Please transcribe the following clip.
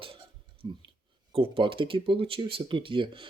Ковпак такий получився. Тут є.